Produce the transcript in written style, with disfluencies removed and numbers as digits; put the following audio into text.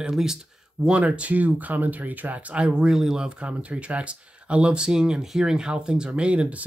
At least one or two commentary tracks. I really love commentary tracks. I love seeing and hearing how things are made and